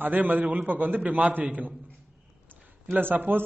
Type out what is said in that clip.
அதே மாதிரி உள்பக்கம் வந்து இப்படி மாற்றி வைக்கணும். இல்லை சப்போஸ்.